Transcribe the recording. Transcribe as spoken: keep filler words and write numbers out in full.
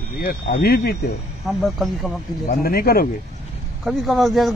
अभी भी पीते हो? हम बस कभी कभार पी लेते। बंद नहीं करोगे? कभी कभार।